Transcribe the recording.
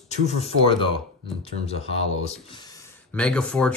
2 for 4, though, in terms of holos. Mega Fortron.